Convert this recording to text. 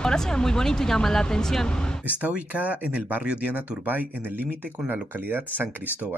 Ahora se ve muy bonito y llama la atención. Está ubicada en el barrio Diana Turbay, en el límite con la localidad San Cristóbal.